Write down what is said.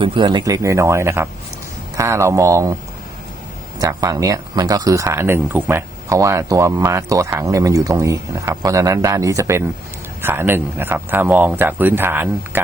เพื่อนๆเล็กๆน้อยๆนะครับ ถ้าเรามอง จากฝั่งนี้มันก็คือขาหนึ่งถูกไหมเพราะว่าตัว mark ตัวถังเนี่ยมันอยู่ตรงนี้นะครับ เพราะฉะนั้นด้านนี้จะเป็นขาหนึ่งนะครับ ถ้ามองจากพื้นฐานการ